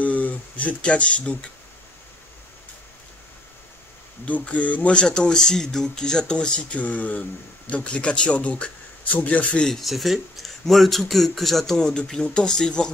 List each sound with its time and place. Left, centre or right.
0.0 s a sound: left
4.3 s speech: left
5.0 s speech: centre
9.7 s a man's voice: centre